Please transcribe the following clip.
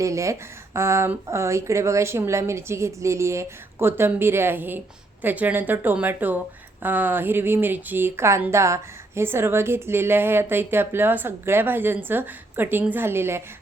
आहेत. इकडे बघा, शिमला मिरची घेतलेली आहे, कोथिंबीर आहे, त्याच्यानंतर टोमॅटो, हिरवी मिरची, कांदा हे सर्व घेतलेलं आहे. आता इथे आपलं सगळ्या भाज्यांचं कटिंग झालेलं आहे.